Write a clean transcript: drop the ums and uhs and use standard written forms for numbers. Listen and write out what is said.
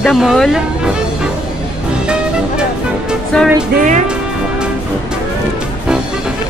The mall. So right there.